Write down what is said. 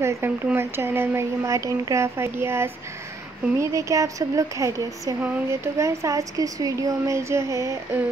Welcome to my channel Maryam art and craft ideas. उम्मीद है कि आप सब लोग खैरियत से होंगे। तो गाइस आज की इस वीडियो में जो है।